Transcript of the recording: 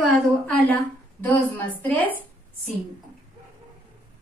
Elevado a la 2 más 3, 5.